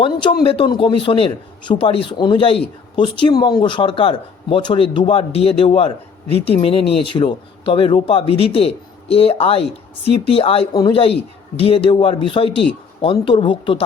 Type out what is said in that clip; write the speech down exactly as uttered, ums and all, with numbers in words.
পঞ্চম বেতন কমিশনের সুপারিশ অনুযায়ী পশ্চিমবঙ্গ সরকার বছরে দুবার ডিএ দেওয়ার রীতি মেনে নিয়েছিল। তবে রোপা বিধিতে এআই সিপিআই অনুযায়ী ডিএ দেওয়ার বিষয়টি অন্তর্ভুক্ত।